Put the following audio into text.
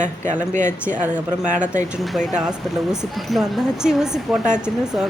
கிளம்பியாச்சு. அதுக்கப்புறம் மேடத்தை இட்டுன்னு போயிட்டு ஹாஸ்பிட்டலில் ஊசி போட்டு வந்தாச்சு. ஊசி போட்டாச்சுன்னு.